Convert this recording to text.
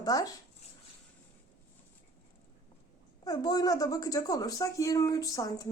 Kadar. Ve boyuna da bakacak olursak 23 santim.